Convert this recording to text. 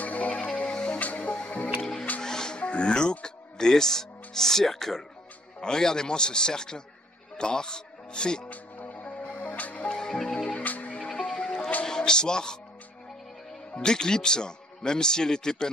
Look this circle. Regardez-moi ce cercle parfait. Soir d'éclipse, même si elle était peine.